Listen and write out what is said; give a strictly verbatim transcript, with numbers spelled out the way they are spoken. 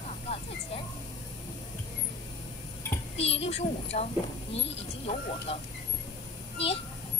广告退钱。第六十五章，你已经有我了。你。